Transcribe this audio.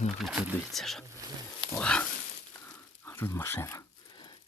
Ну, тут дивіться, що. О, а тут машина.